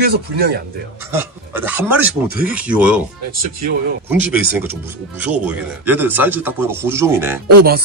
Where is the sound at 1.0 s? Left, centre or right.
Centre.